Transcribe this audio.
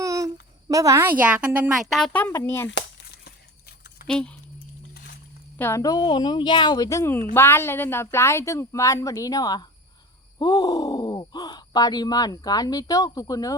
แบบว่าอยากกันต้นไม้เต้าตั้มปะเนียน นี่ เดี๋ยวดูนู้นยาวไปถึงบ้านเลยนะปลายถึงบ้านพอดีนะวะ โอ้ ปริมาณการไม่ตกทุกคนเอ